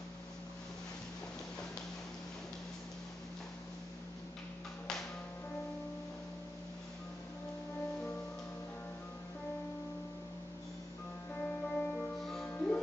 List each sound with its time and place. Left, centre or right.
11.4 s music: centre
12.4 s music: left